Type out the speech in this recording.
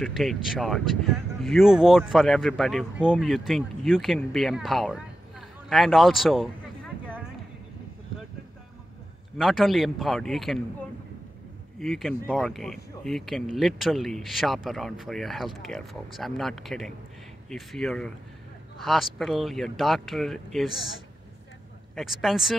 To take charge. You vote for everybody whom you think you can be empowered. And also, not only empowered, you can bargain. You can literally shop around for your healthcare, folks. I'm not kidding. If your hospital, your doctor is expensive,